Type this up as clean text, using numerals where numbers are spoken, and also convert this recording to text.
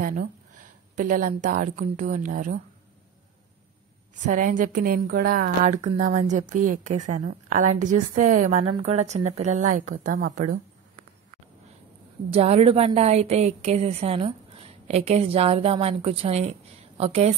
పిల్లలంతా ఆడుకుంటూ ఉన్నారు. సరే అని చెప్పి నేను కూడా ఆడుకుందామని చెప్పి ఎక్కేసాను. అలాంటి చూస్తే మనం కూడా చిన్నపిల్లల్లా అయిపోతాం. అప్పుడు జారుడు బండ అయితే ఎక్కేసేసాను. ఎక్కేసి జారుదామని కూర్చొని ఒకే.